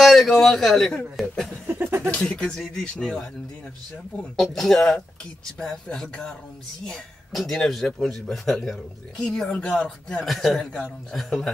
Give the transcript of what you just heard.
عليكم واخا عليكم. قلت لك اسيدي شنو هي واحد المدينة في الجابون كيتباع فيها الكارو مزيان. مدينة في الجابون جيبها فيها الكارو مزيان. كيبيعوا الكارو خدام كيتباع الكارو مزيان.